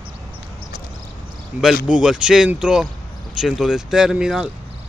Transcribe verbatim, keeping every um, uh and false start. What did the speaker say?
Un bel buco al centro, al centro del terminal.